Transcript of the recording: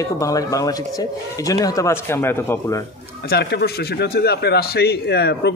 খুব বাংলা বাংলা শিখছে, এই জন্যই হয়তো আজকে আমরা এত পপুলার। আচ্ছা, আরেকটা প্রশ্ন, সেটা হচ্ছে যে আপনি রাজশাহী।